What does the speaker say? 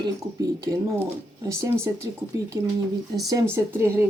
Копійки. Ну, 73 копійки мені 73 гривні.